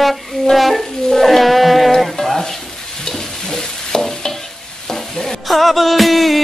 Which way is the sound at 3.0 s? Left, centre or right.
Centre.